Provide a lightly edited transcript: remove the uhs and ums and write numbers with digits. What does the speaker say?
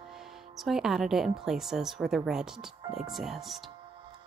So I added it in places where the red didn't exist.